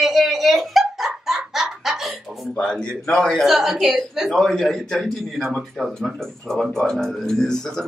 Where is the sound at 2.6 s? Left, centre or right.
Centre.